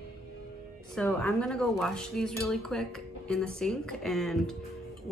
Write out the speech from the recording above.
So I'm gonna go wash these really quick in the sink and